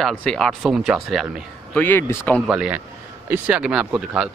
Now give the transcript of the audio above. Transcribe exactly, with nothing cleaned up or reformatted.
रियाल से आठ सौ उनचास रियाल में। तो ये डिस्काउंट वाले हैं। इससे आगे मैं आपको दिखा।